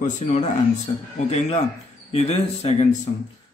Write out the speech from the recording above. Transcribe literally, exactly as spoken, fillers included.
கொஸ்டினோட answer. ஓகேங்களா? இது second sum.